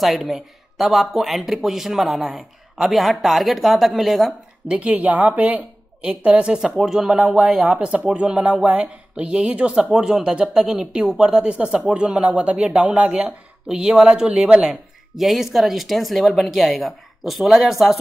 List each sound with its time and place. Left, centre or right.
0.0 s speech: centre
4.6 s a woman's voice: centre
7.8 s speech: centre
9.8 s speech: centre
14.7 s speech: centre